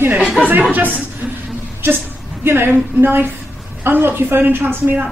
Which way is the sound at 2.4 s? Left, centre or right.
Right.